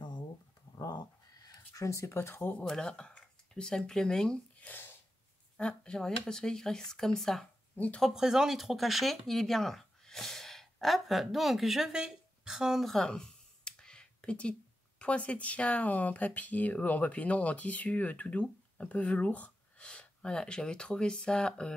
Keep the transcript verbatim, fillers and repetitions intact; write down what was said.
En haut, par là. Je ne sais pas trop, voilà. Tout simplement. Ah, j'aimerais bien que le soleil reste comme ça. Ni trop présent, ni trop caché. Il est bien là. Hop, donc je vais prendre petit poinsettia en papier, euh, en papier, non, en tissu euh, tout doux, un peu velours. Voilà, j'avais trouvé ça euh,